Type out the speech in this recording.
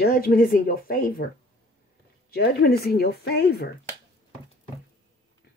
Judgment is in your favor. Judgment is in your favor.